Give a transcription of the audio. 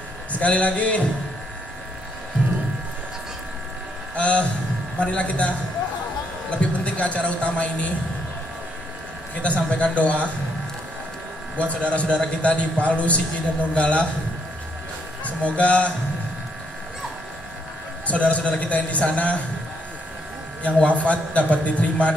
Sekali lagi, marilah kita lebih penting ke acara utama ini. Kita sampaikan doa buat saudara-saudara kita di Palu, Sigi, dan Donggala. Semoga saudara-saudara kita yang di sana yang wafat dapat diterima.